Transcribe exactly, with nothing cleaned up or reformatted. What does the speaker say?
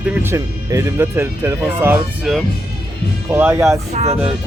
Için elimde te- telefon sabit tutuyorum. Kolay gelsin size de.